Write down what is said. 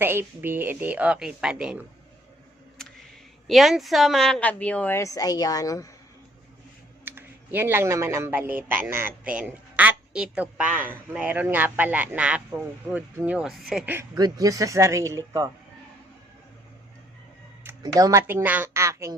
FB, edi okay pa din. Yun, so mga ka-viewers, ayun. Yan lang naman ang balita natin. At ito pa, mayroon nga pala na akong good news. Good news sa sarili ko. Dumating na ang aking